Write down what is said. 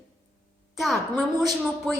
Так, ми можемо.